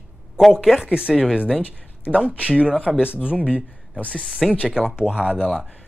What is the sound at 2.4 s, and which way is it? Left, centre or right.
Speech, right.